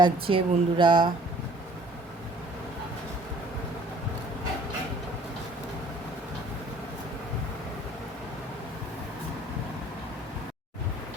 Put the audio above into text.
লাগছে বন্ধুরা।